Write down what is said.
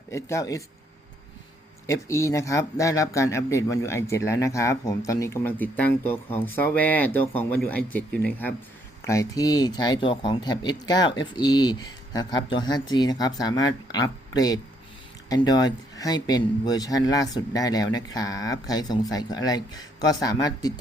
S9 FE นะครับ ได้รับการอัปเดต One UI 7 แล้วนะครับผมตอนนี้กำลังติดตั้งตัวของซอฟต์แวร์ตัวของ One UI 7 อยู่นะครับ ใครที่ใช้ตัวของ Tab S9 FE นะครับ ตัว 5G นะครับ สามารถอัปเกรด Android ให้เป็นเวอร์ชันล่าสุดได้แล้วนะครับ ใครสงสัยอะไรก็สามารถติด